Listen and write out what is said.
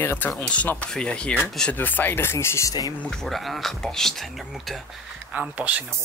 Te ontsnappen via hier. Dus het beveiligingssysteem moet worden aangepast en er moeten aanpassingen worden.